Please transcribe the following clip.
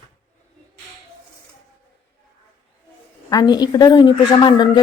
आणि इकडं रोहिणी पूजा मांडून.